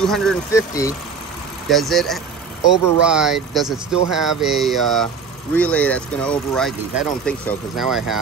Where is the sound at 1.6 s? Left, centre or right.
Centre.